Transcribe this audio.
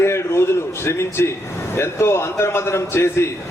17 రోజులు శ్రమించి ఎంతో అంతర్మథనం చేసి.